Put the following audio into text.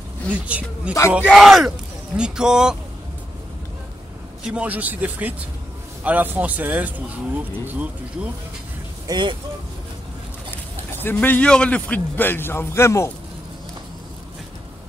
Nico. Ta gueule! Nico qui mange aussi des frites à la française, toujours, toujours, toujours. Et c'est meilleur les frites belges, hein, vraiment.